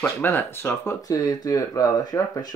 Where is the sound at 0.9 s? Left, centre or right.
Left.